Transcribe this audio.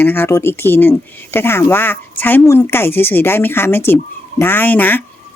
นะคะรสอีกทีหนึ่งจะถามว่าใช้มูลไก่เฉยๆได้ไหมคะแม่จิ๋มได้นะ